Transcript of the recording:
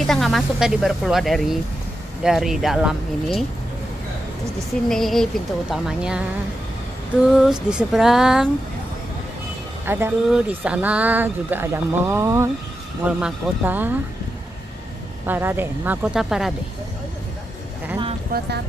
Kita nggak masuk tadi, baru keluar dari dalam ini. Terus di sini pintu utamanya. Terus di seberang ada tuh, di sana juga ada mall, Mall Mahkota Parade, Mahkota Parade. Kan? Mahkota.